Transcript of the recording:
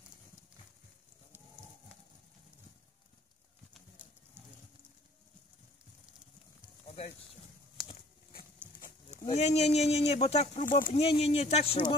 Odejdźcie. Nie, nie, nie, nie, nie, bo tak próbował. Nie, nie, nie, tak próbował.